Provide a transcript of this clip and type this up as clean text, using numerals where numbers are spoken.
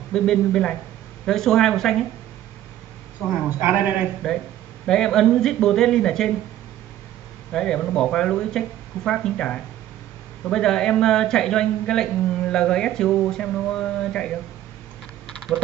Bên bên bên này. Đấy, số 2 màu xanh ấy. Số 2 màu, à đây đây đây. Đấy. Đấy, em ấn zip protect ở trên. Đấy, để nó bỏ qua lỗi check cú pháp chính tả. Rồi bây giờ em chạy cho anh cái lệnh lgs xem nó chạy được.